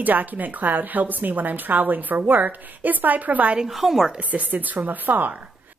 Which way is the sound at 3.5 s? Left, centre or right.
Centre.